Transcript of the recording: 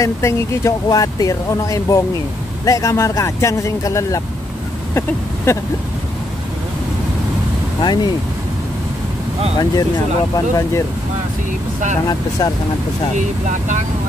Enteng iki jok kuatir ono embonge. Lek kamar kajang sing kelelep. Nah ini banjirnya, luapan banjir masih besar. Sangat besar, sangat besar. Di belakang.